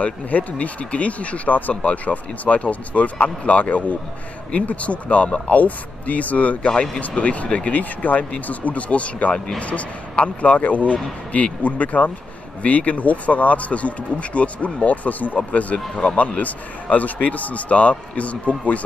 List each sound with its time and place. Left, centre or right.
0.0 s speech: left
7.7 s speech: left
15.3 s speech: left